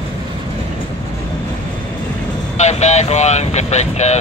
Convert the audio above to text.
All right, back on, good brake test.